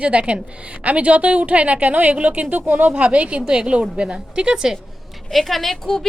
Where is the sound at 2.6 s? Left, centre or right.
Right.